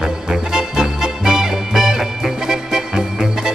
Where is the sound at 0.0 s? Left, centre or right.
Centre.